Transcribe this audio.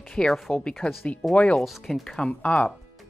Careful, because the oils can come up.